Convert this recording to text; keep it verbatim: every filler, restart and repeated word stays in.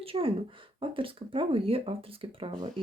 Звичайно, авторське право є авторське право.